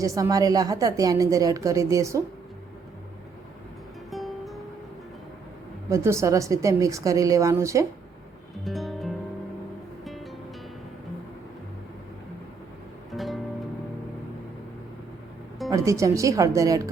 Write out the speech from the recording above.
જે સમારેલા હતા તે આની અંદર એડ કરી દઈશું. બધું સરસ રીતે મિક્સ કરી લેવાનું છે. અડધી ચમચી હળદર એડ.